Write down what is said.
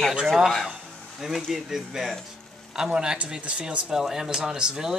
Draw. Let me get this batch. I'm going to activate the field spell Amazoness Village.